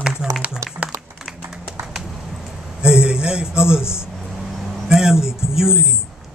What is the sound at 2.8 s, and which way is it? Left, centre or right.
A man's voice, centre.